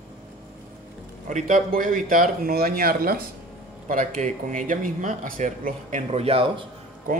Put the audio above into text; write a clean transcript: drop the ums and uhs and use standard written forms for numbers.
Ahorita voy a evitar no dañarlas para que con ella misma hacer los enrollados con